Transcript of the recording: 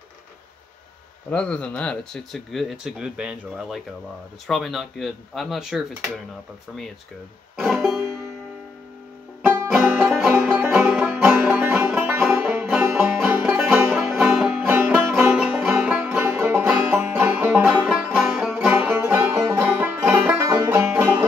But other than that, it's a good banjo. I like it a lot. It's probably not good. I'm not sure if it's good or not, but for me it's good.